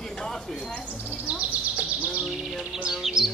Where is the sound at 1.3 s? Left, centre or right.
Centre.